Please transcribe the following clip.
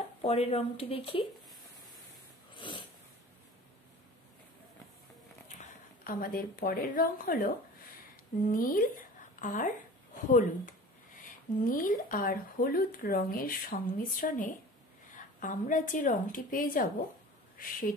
পরের রংটি দেখি। আমাদের পরের রং হলো নীল আর হলুদ। নীল আর হলুদ রঙের সংমিশ্রণে আমরা যে রংটি পেয়ে যাব।